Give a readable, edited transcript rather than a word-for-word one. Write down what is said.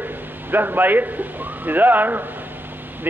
Just by it, learn.